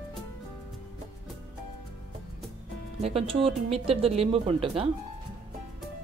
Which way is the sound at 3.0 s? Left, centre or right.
Centre.